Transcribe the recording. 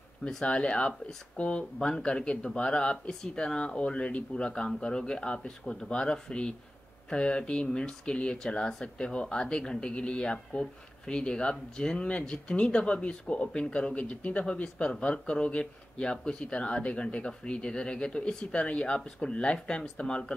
मिसाल है, आप इसको बंद करके दोबारा आप इसी तरह ऑलरेडी पूरा काम करोगे, आप इसको दोबारा फ्री 30 मिनट्स के लिए चला सकते हो, आधे घंटे के लिए आपको फ्री देगा। आप जिन में जितनी दफ़ा भी इसको ओपन करोगे, जितनी दफ़ा भी इस पर वर्क करोगे, ये आपको इसी तरह आधे घंटे का फ्री देते रहेगा। तो इसी तरह ये आप इसको लाइफ टाइम इस्तेमाल कर।